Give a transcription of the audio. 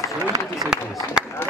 3 seconds.